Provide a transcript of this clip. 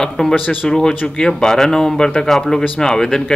अक्टूबर से शुरू हो चुकी है, 12 नवंबर तक आप लोग इसमें आवेदन।